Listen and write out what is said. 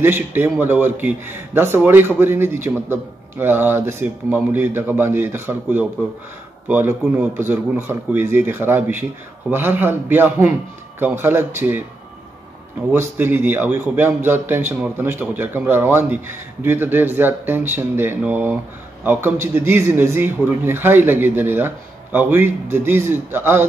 شي ټیم ولا ورکي. دا څه وړې خبرې نه دي چې مطلب داسې په معمولي دغه باندې د خلکو د په لکونو په زرګونو خلکو ویزې دې خرابې شي. خو به هر حال بیا هم کوم خلک چې اوس تللي دي هغوی خو بیا هم زیات ټینشن ورته نشته، خو چې کوم را روان دي دوی ته ډېر زیات ټینشن دی. نو او کوم چې د دې ځای نه ځي خروج نهایي لګېدلې ده، هغوی د دې.